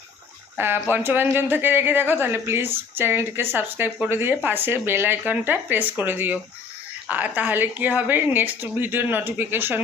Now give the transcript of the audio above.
পঞ্চব্যঞ্জন থেকে দেখে দেখো, তাহলে প্লিজ চ্যানেলটিকে সাবস্ক্রাইব করে দিয়ে পাশে বেল আইকনটা প্রেস করে দিও। আর তাহলে কি হবে, নেক্সট ভিডিওর নোটিফিকেশন।